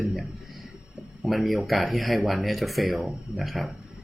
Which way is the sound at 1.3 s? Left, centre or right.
Centre.